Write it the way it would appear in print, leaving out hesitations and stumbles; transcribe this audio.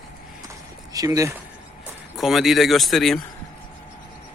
Şimdi komediyi de göstereyim.